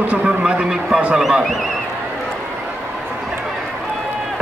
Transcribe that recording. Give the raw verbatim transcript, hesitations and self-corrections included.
उच्चतर माध्यमिक पाठशालाबाट।